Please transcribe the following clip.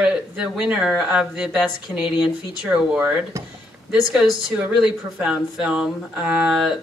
The winner of the Best Canadian Feature Award. This goes to a really profound film.